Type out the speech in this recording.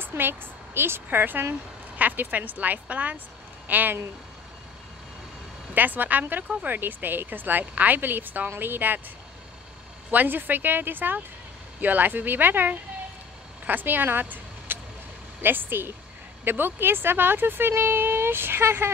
Makes each person have different life balance, and that's what I'm gonna cover this day, because like I believe strongly that once you figure this out, your life will be better. Trust me or not. Let's see. The book is about to finish.